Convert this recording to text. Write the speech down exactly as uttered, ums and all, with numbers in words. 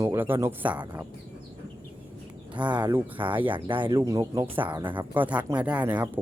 นกแล้วก็นกสาวครับ ถ้าลูกค้าอยากได้ลูกนกนกสาวนะครับ ก็ทักมาได้นะครับผม.